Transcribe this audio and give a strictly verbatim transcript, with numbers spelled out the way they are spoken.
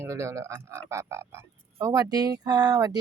เร็วๆเร็วอ่ะอ่ะไปไปไปสวัสดีค่ะสวัสดี